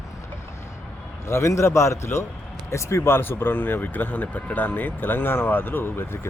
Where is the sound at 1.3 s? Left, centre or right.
Left.